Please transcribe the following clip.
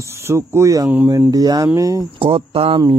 Suku yang mendiami kota.